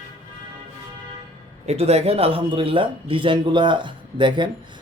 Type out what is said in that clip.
একটু দেখেন, আলহামদুলিল্লাহ ডিজাইনগুলা দেখেন।